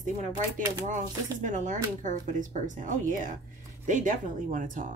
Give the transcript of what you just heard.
They want to right their wrongs. This has been a learning curve for this person. Oh, yeah. They definitely want to talk.